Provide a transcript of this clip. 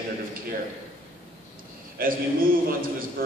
Standard of care. As we move onto his